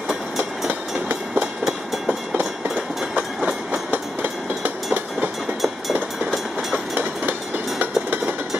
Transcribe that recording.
(no speech)